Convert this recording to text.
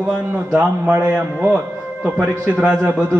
ભગવાનનું ધામ મળે એમ હોત તો પરીક્ષિત રાજા બધું.